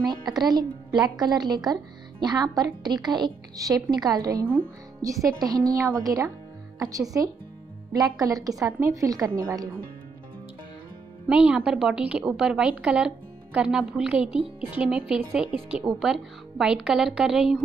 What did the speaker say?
मैं acrylic black colour लेकर यहाँ पर ट्री का एक शेप निकाल रही हूँ, जिससे टहनियाँ वगैरह अच्छे से ब्लैक कलर के साथ में फिल करने वाली हूँ। मैं यहाँ पर बॉटल के ऊपर वाइट कलर करना भूल गई थी, इसलिए मैं फिर से इसके ऊपर वाइट कलर कर रही हूँ।